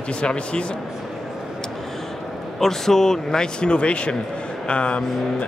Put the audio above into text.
Services. Also, nice innovation.